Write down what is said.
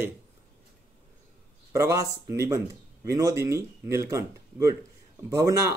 પ્રવાસ નિબંધ, વિનોદિની નીલકંઠ. ગુડ. ભવના.